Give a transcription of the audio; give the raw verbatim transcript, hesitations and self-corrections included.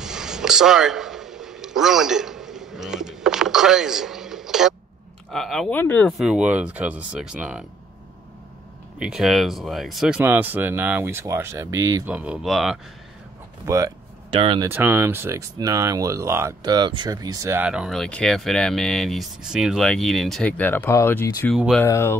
Sorry. Ruined it. Ruined it. Crazy. Can't I, I wonder if it was because of six nine. Because, like, six nine said, nah, we squashed that beef, blah, blah, blah. But during the time, six nine was locked up. Trippie said, I don't really care for that man. He seems like he didn't take that apology too well.